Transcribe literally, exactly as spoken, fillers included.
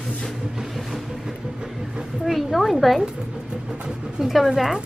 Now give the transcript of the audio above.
Where are you going, bud? You coming back?